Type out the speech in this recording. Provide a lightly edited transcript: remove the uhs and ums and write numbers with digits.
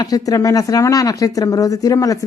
నక్షత్రమైన శ్రవణ నక్షత్రం రోజు తిరుమల.